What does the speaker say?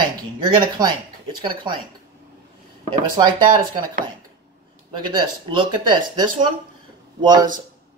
Clanking. You're going to clank. It's going to clank. If it's like that, it's going to clank. Look at this. Look at this. This one was